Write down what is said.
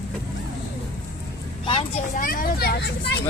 Ben ceylanları daha çok seviyorum.